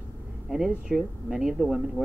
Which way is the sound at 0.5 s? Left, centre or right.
Centre.